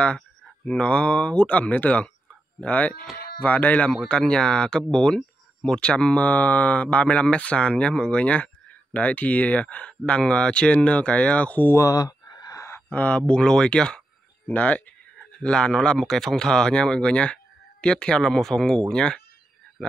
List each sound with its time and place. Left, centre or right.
0.7 s speech: left
4.1 s speech: centre
12.5 s a sound: left
12.9 s speech: left
13.3 s speech: centre
16.0 s speech: centre